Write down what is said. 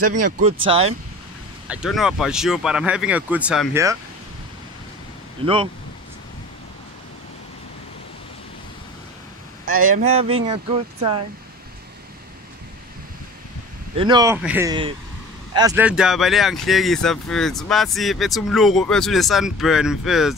Having a good time. I don't know about you, but I'm having a good time here. You know, I am having a good time. You know, as le ndaba le yangihlekisa mfethu, bathi mfethu umlungu mfethu une sunburn mfethu.